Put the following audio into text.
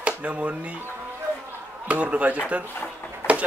Namoonni nu hordofaa jirtan.